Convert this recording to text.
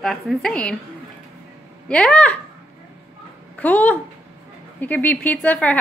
That's insane. Yeah. Cool. You could be pizza for